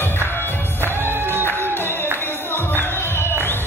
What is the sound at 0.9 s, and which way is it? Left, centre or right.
Music, right.